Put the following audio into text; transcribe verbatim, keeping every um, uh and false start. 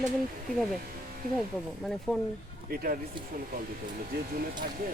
কিভাবে কিভাবে পাবো, মানে ফোন? এটা রিসিপশনে কল দিতে হবে, যে জোনে থাকবে।